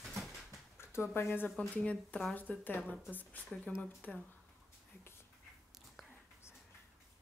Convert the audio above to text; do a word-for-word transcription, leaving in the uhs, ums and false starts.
Porque tu apanhas a pontinha de trás da tela para se perceber que é uma petela. Aqui. Ok.